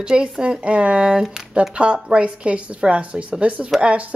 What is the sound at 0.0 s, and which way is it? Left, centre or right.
A woman's voice, centre.